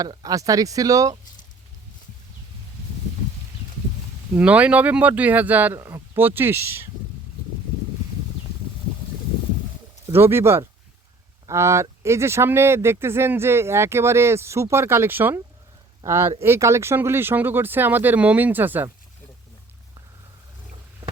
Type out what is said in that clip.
আজ তারিখ ছিল 9 নভেম্বর 2025 রবিবার। আর এই যে সামনে দেখতেছেন যে একেবারে সুপার কালেকশন, আর এই কালেকশনগুলি সংগ্রহ করছে আমাদের মমিন চাচা।